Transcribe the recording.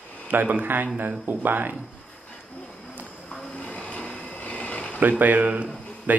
ដោយបង្ហាញនៅឧបាយ ដោយពេលដែល